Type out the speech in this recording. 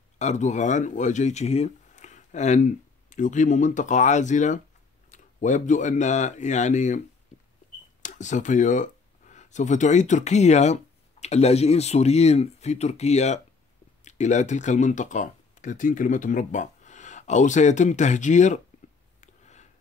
أردوغان وجيشه أن يقيموا منطقة عازلة، ويبدو أن يعني سوف تعيد تركيا اللاجئين السوريين في تركيا إلى تلك المنطقة 30 كيلومتر مربع، أو سيتم تهجير.